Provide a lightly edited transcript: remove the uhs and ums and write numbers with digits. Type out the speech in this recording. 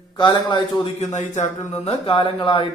കാലങ്ങളായി ചോദിക്കുന്ന ഈ ചാപ്റ്ററിൽ നിന്ന് കാലങ്ങളായി.